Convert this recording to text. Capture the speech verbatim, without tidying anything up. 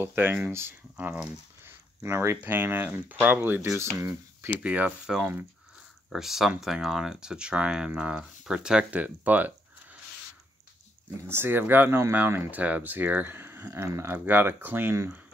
Things. Um, I'm gonna repaint it and probably do some P P F film or something on it to try and uh, protect it. But you can see I've got no mounting tabs here, and I've got a clean